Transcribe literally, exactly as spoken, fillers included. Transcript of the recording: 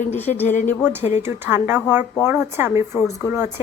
ডিশে ঢেলে নিব। ঢেলে একটু ঠান্ডা হওয়ার পর হচ্ছে আমি ফ্রুটসগুলো হচ্ছে।